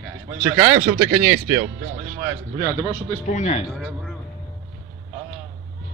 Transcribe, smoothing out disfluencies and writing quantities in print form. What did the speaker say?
Чекаем, чтобы ты коней спел. Ты ж понимаешь. Бля, давай что-то исполняй.